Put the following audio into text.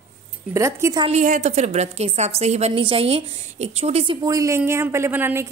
व्रत की थाली है तो फिर व्रत के हिसाब से ही बननी चाहिए। एक छोटी सी पूड़ी लेंगे हम पहले बनाने के।